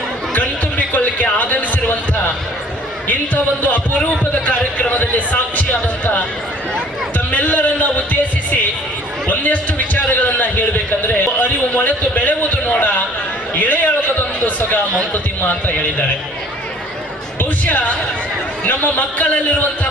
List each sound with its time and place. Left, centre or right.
0.9 s speech: left
3.1 s a man's voice: left
7.3 s a man's voice: left
17.7 s a man's voice: left